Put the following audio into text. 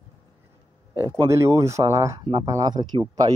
Quando ele ouve falar na palavra que o pai